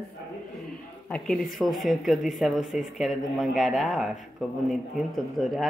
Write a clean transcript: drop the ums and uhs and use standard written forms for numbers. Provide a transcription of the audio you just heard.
Aqueles fofinhos que eu disse a vocês que era do mangará, ó, ficou bonitinho, todo dourado.